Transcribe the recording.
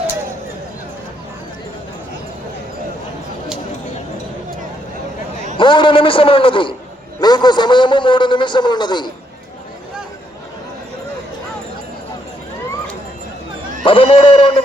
3 నిమిషములున్నది. మీకు సమయము 3 నిమిషములున్నది. 13వ రౌండ్.